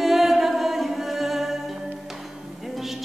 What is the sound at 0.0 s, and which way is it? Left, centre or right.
Music, centre.